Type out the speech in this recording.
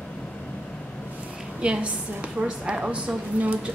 Yes, first I also note.